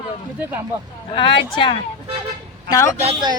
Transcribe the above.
अच्छा.